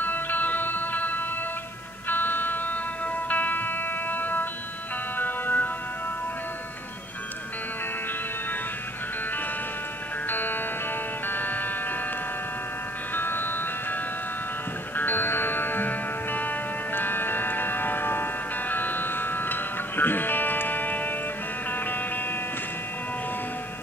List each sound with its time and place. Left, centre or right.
0.0 s music: left
10.2 s music: left
13.1 s music: left
15.0 s music: left